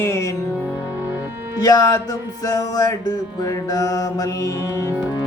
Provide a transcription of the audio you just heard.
யாதும் சவடுபடாமல்.